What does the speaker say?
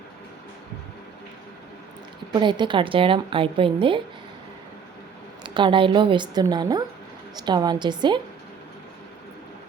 ఇప్పుడైతే కట్ చేయడం అయిపోయింది. కడాయిలో వేస్తున్నాను స్టవ్ ఆన్ చేసి.